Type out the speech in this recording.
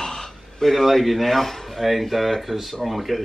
We're going to leave you now, and because I'm going to get